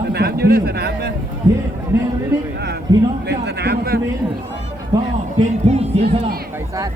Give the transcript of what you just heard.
สนามอยู่ในสนามนะ ที่เนรมิตพี่น้องจากจังหวัดสุรินทร์ก็เป็นผู้เสียสละ ไปซา